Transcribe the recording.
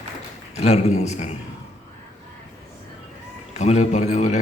എല്ലാവർക്കും നമസ്കാരം. കമൽ പറഞ്ഞതുപോലെ.